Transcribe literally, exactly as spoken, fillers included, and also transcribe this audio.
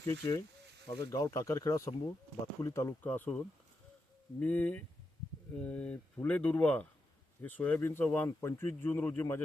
केचे माझं गाव टाकरखेडा संभू, भातकुली तालुका असून मी अ, फुले दुर्वा हे सोयाबीनचं वाण पंचवीस जून रोजी माझ्या.